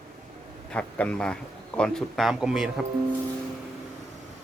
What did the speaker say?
ทักกันมาก่อนชุดน้ำก็มีนะครับ